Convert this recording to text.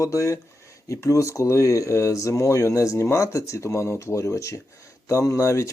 Води. І плюс, коли зимою не знімати ці туманоутворювачі, там навіть